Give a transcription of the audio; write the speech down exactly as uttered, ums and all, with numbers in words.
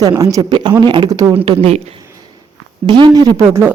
అని చెప్పి అవని అడుగుతూ ఉంటుంది. డిఎన్ఏ రిపోర్ట్లో.